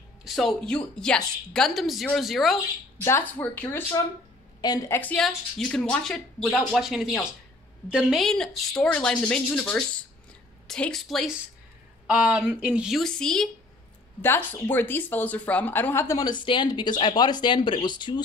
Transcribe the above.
So yes, Gundam 00, that's where Curious from, and Exia, you can watch it without watching anything else. The main storyline, the main universe, takes place in UC. That's where these fellows are from. I don't have them on a stand because I bought a stand, but it was too